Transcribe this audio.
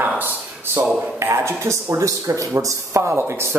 So adjectives or descriptive words follow,